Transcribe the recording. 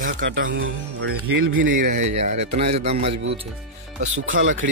काटा हुआ हूँ और हिल भी नहीं रहे यार, इतना ज़्यादा मजबूत है और सूखा लकड़ी।